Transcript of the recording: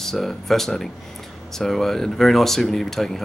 Fascinating. So a very nice souvenir to be taking home.